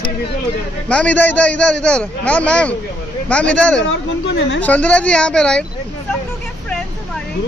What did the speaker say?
Ma'am इधर इधर इधर इधर, ma'am ma'am ma'am इधर। और कौन कौन है मैम? संजना जी यहाँ पे राइट। सब लोग हैं फ्रेंड्स हमारे।